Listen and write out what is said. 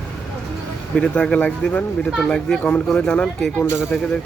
ভিডিওতে আগে লাইক দিবেন, ভিডিওতে লাইক দিয়ে কমেন্ট করে জানান কে কোন জায়গা থেকে।